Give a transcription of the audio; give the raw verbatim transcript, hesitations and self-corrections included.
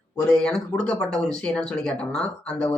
ஒரு எனக்கு கொடுக்கப்பட்ட ஒரு விஷயம் என்னன்னு சொல்லி கேட்டோம்னா, அந்த ஒரு.